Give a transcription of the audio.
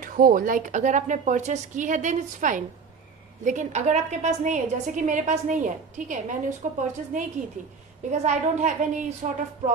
हो, लाइक अगर आपने परचेस की है then it's fine, लेकिन अगर आपके पास नहीं है, जैसे कि मेरे पास नहीं है, ठीक है, मैंने उसको परचेस नहीं की थी because I don't have any sort of.